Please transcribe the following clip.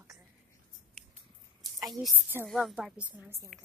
I used to love Barbies when I was younger.